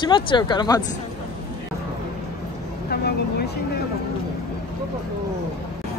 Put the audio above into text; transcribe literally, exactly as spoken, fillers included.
閉まっちゃうから、まず。卵も美味しいんだよ。